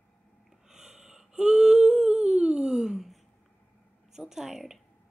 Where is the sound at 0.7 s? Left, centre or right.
Centre.